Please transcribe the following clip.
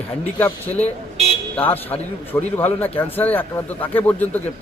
Handicap ছেলে, তার শরীর ভালো না, ক্যান্সারে আক্রান্ত, তাকে পর্যন্ত গ্রেপ্তার।